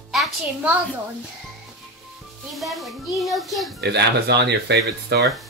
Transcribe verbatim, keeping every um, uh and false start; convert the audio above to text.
Actually, Amazon. Do you remember? Do you know kids? Is Amazon your favorite store?